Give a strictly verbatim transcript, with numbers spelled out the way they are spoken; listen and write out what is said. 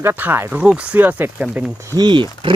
ก็ถ่ายรูปเสื้อเสร็จกันเป็นที่